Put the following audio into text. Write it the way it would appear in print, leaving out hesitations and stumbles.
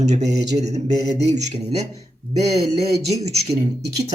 Önce BEC dedim. BED üçgeni ile BLC üçgenin iki